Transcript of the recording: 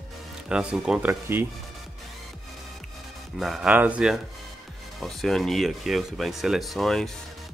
Ela se encontra aqui na Ásia, Oceania, aqui você vai em seleções.